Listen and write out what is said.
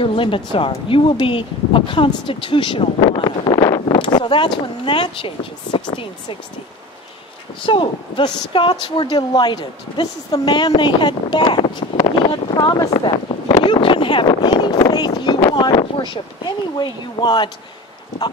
Your limits are. You will be a constitutional monarch. So that's when that changes, 1660. So the Scots were delighted. This is the man they had backed. He had promised them, you can have any faith you want, worship any way you want.